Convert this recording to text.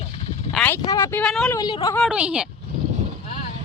આઈ ખાવા પીવાનું ઓલું ઓલું રહોડું હે.